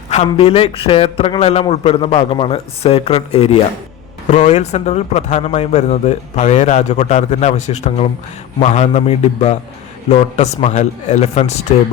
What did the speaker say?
ഹംപിയിലെ ക്ഷേത്രങ്ങളെല്ലാം ഉൾപ്പെടുന്ന ഭാഗമാണ് Sacred area. Royal സെന്ററിൽ പ്രധാനമായും വരുന്നത് പഴയ രാജകൊട്ടാരത്തിന്റെ അവശിഷ്ടങ്ങളും മഹാനമി ഡിബ്ബ, lotus Mahal, elephant stable.